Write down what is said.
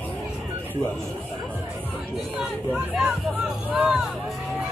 2S.